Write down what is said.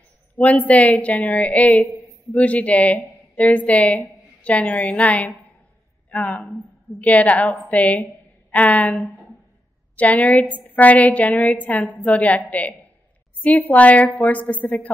Wednesday, January 8th, Bougie Day. Thursday, January 9th, Get Out Day. And Friday, January 10th, Zodiac Day. See flyer for specific